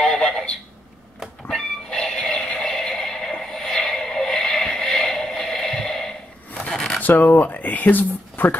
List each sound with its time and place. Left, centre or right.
0.0 s telephone: centre
1.5 s music: centre
6.7 s zipper: centre
7.0 s speech: left